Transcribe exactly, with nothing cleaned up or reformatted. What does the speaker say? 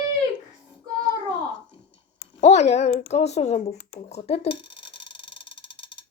Скоро! О, я колесо забув покрутити.